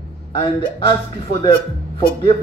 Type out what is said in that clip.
And ask for the forgiveness.